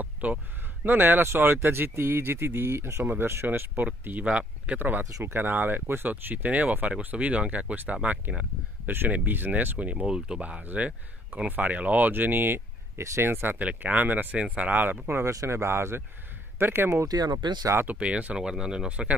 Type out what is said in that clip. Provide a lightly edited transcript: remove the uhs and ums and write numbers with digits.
Non è la solita GT, GTD, insomma versione sportiva che trovate sul canale. Questo ci tenevo a fare questo video anche a questa macchina, versione business, quindi molto base, con fari alogeni e senza telecamera, senza radar, proprio una versione base, perché molti hanno pensato, pensano guardando il nostro canale,